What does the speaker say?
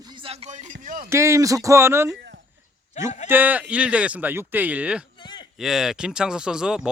게임 스코어는 6대1 되겠습니다. 6대1. 예, 김창섭 선수.